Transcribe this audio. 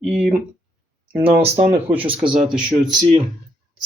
І наостанок хочу сказати, що ці